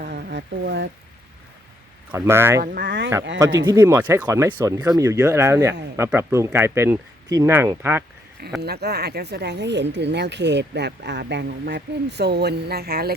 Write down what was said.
ตัว ขอนไม้ ขอนไม้ ครับความจริงที่นี่เหมาะใช้ขอนไม้สนที่เขามีอยู่เยอะแล้วเนี่ย ใช่ มาปรับปรุงกลายเป็นที่นั่งพัก แล้วก็อาจจะแสดงให้เห็นถึงแนวเขตแบบแบ่งออกมาเป็นโซนนะคะ